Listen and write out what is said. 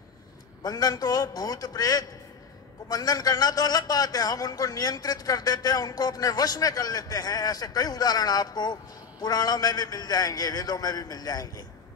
बंधन तो भूत प्रेत को बंधन करना तो अलग बात है, हम उनको नियंत्रित कर देते हैं, उनको अपने वश में कर लेते हैं। ऐसे कई उदाहरण आपको पुराणों में भी मिल जाएंगे, वेदों में भी मिल जाएंगे।